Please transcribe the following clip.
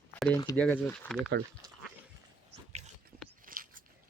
અહીંથી દેખાડું.